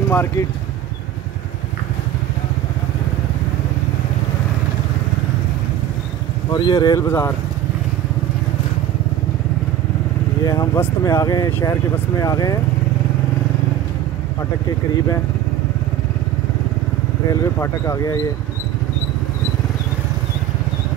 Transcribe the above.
Market. और ये rail बाज़ार। ये हम वस्त में आ गए हैं, शहर के वस्त में आ गए हैं, फाटक के करीब हैं, रेलवे फाटक आ गया ये।